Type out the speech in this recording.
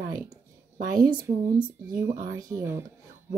Right. By his wounds you are healed.